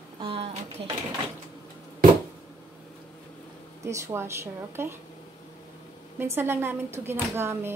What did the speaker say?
Ah, okay. Dishwasher, okay? Minsan lang namin to ginagamit.